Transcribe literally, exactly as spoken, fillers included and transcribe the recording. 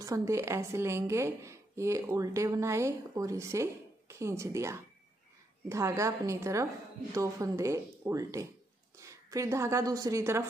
फंदे ऐसे लेंगे, ये उल्टे बनाए और इसे खींच दिया, धागा अपनी तरफ, दो फंदे उल्टे, फिर धागा दूसरी तरफ।